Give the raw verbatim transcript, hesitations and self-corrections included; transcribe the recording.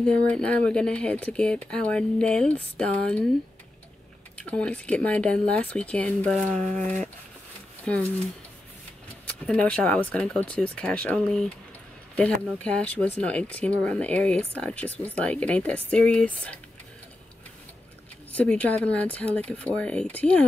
Then right now we're gonna head to get our nails done. I wanted to get mine done last weekend, but uh, um, the nail shop I was gonna go to is cash only. Didn't have no cash, was no A T M around the area, so I just was like, it ain't that serious to be driving around town looking for an A T M.